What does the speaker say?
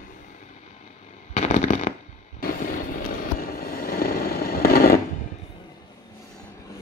(no speech)